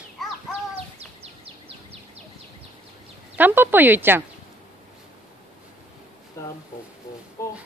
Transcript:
タンポポゆいちゃん。タンポポポ。